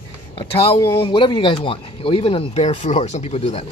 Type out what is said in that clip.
A towel, whatever you guys want, or even on bare floor. Some people do that.